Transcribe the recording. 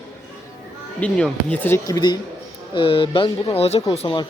Bilmiyorum, yetecek gibi değil. Ben buradan alacak olsam.